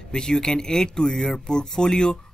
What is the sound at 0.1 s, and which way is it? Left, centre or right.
Speech, left.